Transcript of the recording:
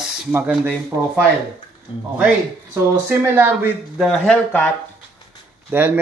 Maganda yung profile. Okay, so similar with the Hellcat, dahil